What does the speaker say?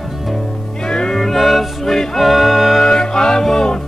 Your love, sweetheart, I won't.